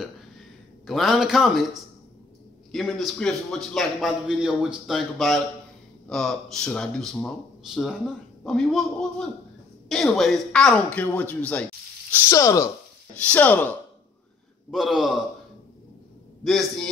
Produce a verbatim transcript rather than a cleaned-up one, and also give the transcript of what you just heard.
Go down in the comments. Give me a description of what you like about the video, what you think about it. Uh, should I do some more? Should I not? I mean, what, what, what? Anyways, I don't care what you say. Shut up. Shut up. But, uh, this the